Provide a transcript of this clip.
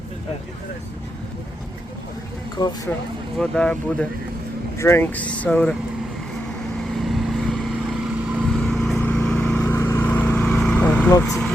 Кофе, вода буде. Drinks, soda. Хлопці.